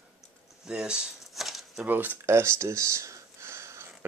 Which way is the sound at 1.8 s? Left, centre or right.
Right.